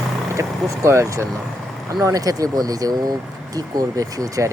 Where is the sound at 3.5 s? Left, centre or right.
Right.